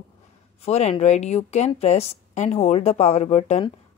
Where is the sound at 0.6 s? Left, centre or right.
Left.